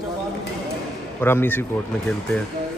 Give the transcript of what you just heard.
और हम इसी कोर्ट में खेलते हैं।